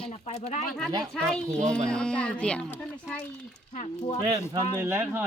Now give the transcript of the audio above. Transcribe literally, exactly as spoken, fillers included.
ไปบ่ได้ท่านไม่ใช่ ครัวมัน เตี้ย ท่านไม่ใช่หักหัว แก้มทำในแรก